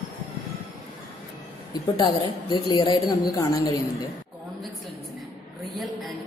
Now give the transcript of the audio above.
ഇപ്പോൾ ടവർ ഇത് ക്ലിയർ ആയിട്ട് നമുക്ക് കാണാൻ കഴിയുന്നുണ്ട്. Convex ലെൻസിന് real and